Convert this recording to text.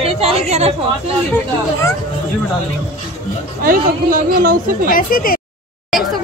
6 4 1100। अरे तो गुलाबी वाला उससे कैसे दे?